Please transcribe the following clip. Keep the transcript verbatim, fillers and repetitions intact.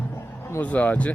Muz ağacı.